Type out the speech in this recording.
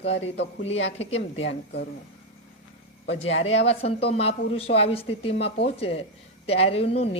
કરી તો ખુલ્લી આંખે કેમ ધ્યાન કરવું? પણ જ્યારે આવા સંતો મહાપુરુષો આવી સ્થિતિમાં પહોંચે ત્યારે એનું.